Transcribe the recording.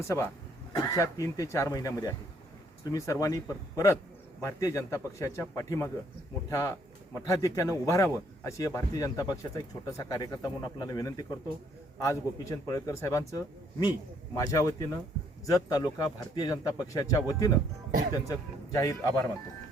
सभा पुढच्या 3 ते 4 महिन्यामध्ये आहे. तुम्ही सर्वांनी परत भारतीय जनता पक्षाच्या पाठीमागं मोठ्या मठाधिक्यानं उभा राहावं अशी या भारतीय जनता पक्षाचा एक छोटासा कार्यकर्ता म्हणून आपल्याला विनंती करतो. आज गोपीचंद पडळकर साहेबांचं मी माझ्या वतीनं, जत तालुका भारतीय जनता पक्षाच्या वतीनं मी त्यांचं जाहीर आभार मानतो.